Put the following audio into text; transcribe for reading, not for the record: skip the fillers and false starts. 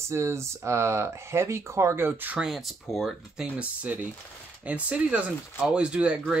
This is Heavy Cargo Transport. The theme is city. And city doesn't always do that great.